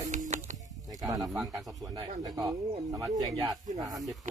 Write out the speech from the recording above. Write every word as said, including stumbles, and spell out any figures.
ในการรับฟังการสอบสวนได้ แล้วก็สามารถแจ้งญาติถ้าหากเจ็บป่วย